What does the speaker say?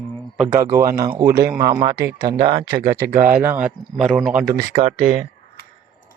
Paggagawa ng uling, mga kamatik, tandaan, tiyaga-tiyaga lang at marunong kang dumiskarte.